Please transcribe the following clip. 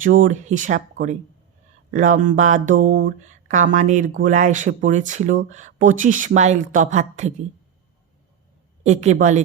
জোর হিসাব করে। লম্বা দৌড় কামানের গোলা এসে পড়েছিল 25 মাইল তফাত থেকে। একে বলে।